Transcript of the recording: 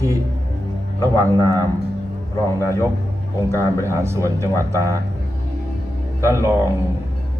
ที่ ระวังนาม รองนายกองค์การบริหารส่วนจังหวัดตาก ท่านรอง